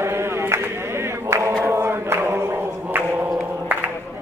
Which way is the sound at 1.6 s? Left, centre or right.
Right.